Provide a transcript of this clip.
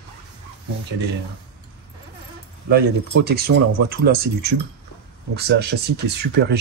Donc il y a des... Là, il y a des protections. Là, on voit tout là, c'est du tube. Donc c'est un châssis qui est super rigide.